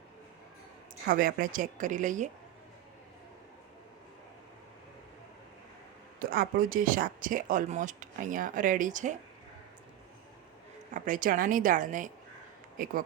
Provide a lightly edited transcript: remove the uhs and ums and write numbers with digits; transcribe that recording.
હવે આપણે ચેક કરી લઈએ. તો આપણું જે શાક છે ઓલમોસ્ટ અહીંયા રેડી છે. આપણે ચણાની દાળને એક વખત.